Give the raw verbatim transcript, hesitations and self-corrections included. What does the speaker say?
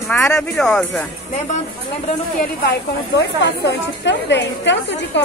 Maravilhosa. Lembrando, lembrando que ele vai com dois passantes também, tanto de